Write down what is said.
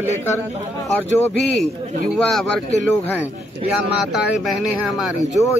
लेकर और जो भी युवा वर्ग के लोग हैं या माताएं बहनें हैं हमारी, जो।